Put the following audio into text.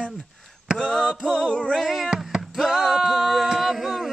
Purple rain, purple rain.